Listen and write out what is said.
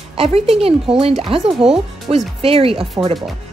Everything in Poland as a whole was very affordable.